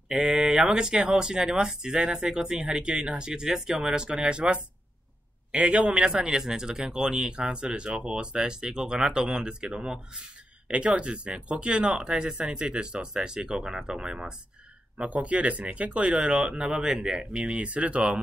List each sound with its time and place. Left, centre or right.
0.1 s speech: right
0.5 s speech: centre
15.0 s speech: right